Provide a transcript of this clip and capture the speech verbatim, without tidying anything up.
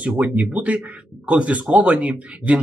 Сьогодні бути конфісковані.